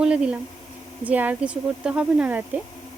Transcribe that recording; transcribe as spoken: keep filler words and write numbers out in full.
বলে দিলাম যে আর কিছু করতে হবে না রাতে।